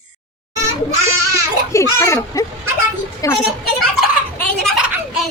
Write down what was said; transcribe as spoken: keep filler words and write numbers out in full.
কি? কেন? হ্যাঁ? কেন হাসতেছো?